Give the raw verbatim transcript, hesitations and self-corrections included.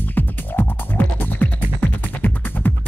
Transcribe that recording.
(no speech)